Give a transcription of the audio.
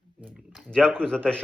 Дякую за те, що.